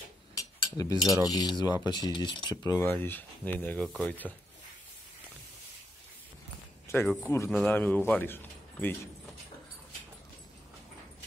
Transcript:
Żeby za rogi złapać i gdzieś przeprowadzić do innego kojca. Czego kurna na mnie uwalisz? Wyjdź.